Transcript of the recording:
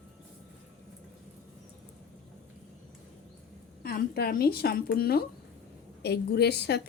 আমটা আমি সম্পূর্ণ এই গুড়ের সাথে।